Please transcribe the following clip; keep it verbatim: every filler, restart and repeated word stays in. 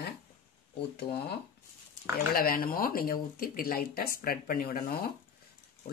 ஊற்றுவோம். எவ்வளோ வேணுமோ நீங்கள் ஊற்றி இப்படி லைட்டாக ஸ்ப்ரெட் பண்ணி விடணும்.